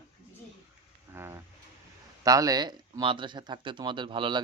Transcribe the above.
হ্যাঁ, তাহলে মাদ্রাসায় থাকতে তোমাদের ভালো লাগে?